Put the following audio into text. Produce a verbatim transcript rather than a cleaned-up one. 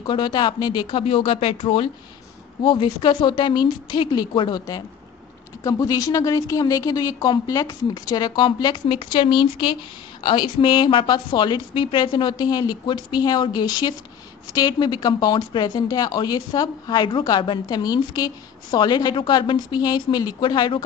Liquid होता है। आपने देखा भी होगा पेट्रोल, वो विस्कस होता है, means thick liquid होता है। कंपोजिशन अगर इसकी हम देखें तो ये कॉम्प्लेक्स मिक्सचर है। Complex mixture means के इसमें हमारे पास सॉलिड्स भी प्रेजेंट होते हैं, लिक्विड्स भी हैं और गैशियस स्टेट में भी कंपाउंड्स प्रेजेंट हैं और ये सब हाइड्रोकार्बन है, मींस के सॉलिड हाइड्रोकार्बन्स भी हैं इसमें, लिक्विड हाइड्रो।